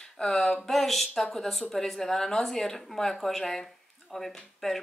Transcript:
Bež, tako da super izgleda na nozi jer moja koža je ove bež.